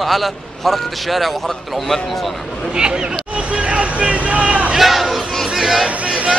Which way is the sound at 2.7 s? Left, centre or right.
Right.